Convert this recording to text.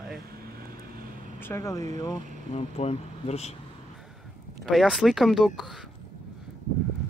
Čega li ovo? Nemam pojma, drži. Pa ja slikam dok.